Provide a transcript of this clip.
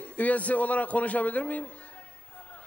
Üyesi olarak konuşabilir miyim?